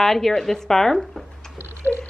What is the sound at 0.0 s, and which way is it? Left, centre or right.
A woman's voice, centre.